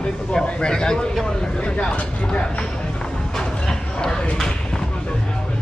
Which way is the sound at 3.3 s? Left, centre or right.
Centre.